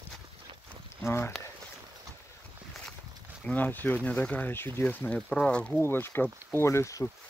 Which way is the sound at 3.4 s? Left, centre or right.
Left.